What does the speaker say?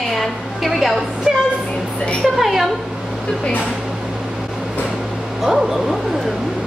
And here we go. Cheers. To Pam. To Pam. Oh.